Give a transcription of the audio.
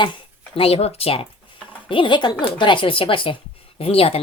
На його череп. Він виконав, ну, до речі, ось ще бачите, вм'ятина.